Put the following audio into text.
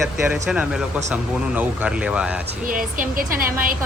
અત્યારે છે ને અમે લોકો શંભુનું નવું ઘર લેવા આવ્યા છીએ. યસ, કેમ કે છે ને એમાં એક.